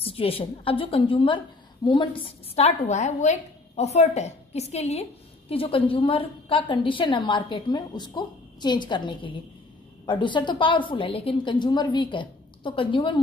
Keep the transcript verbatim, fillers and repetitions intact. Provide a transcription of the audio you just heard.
Situation. अब जो consumer movement start हुआ है वो एक एफर्ट है किसके लिए, कि जो कंज्यूमर का कंडीशन है मार्केट में उसको चेंज करने के लिए। प्रोड्यूसर तो पावरफुल है लेकिन कंज्यूमर वीक है, तो कंज्यूमर।